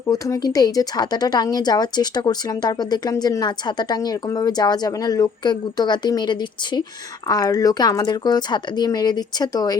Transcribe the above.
প্রথমে কিন্তু এই যে ছাতাটা টাঙিয়ে যাওয়ার চেষ্টা করছিলাম, তারপর দেখলাম যে না, ছাতা টাঙিয়ে এরকমভাবে যাওয়া যাবে না, লোককে গুঁতোগাতি মেরে দিচ্ছি আর লোকে আমাদেরকেও ছাতা দিয়ে মেরে দিচ্ছে। তো এই।